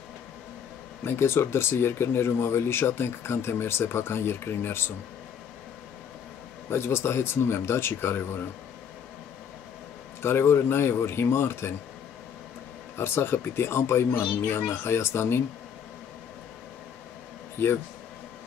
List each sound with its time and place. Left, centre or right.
1.0 s speech: left
6.7 s speech: left
10.2 s speech: left
12.9 s speech: left
17.6 s speech: left